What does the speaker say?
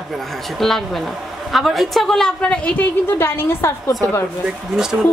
লাগবে না। হ্যাঁ, সেটা লাগবে না। আবার ইচ্ছা করলে আপনারা এটাই কিন্তু ডাইনিং এ সার্ভ করতে পারবেন। জিনিসটা।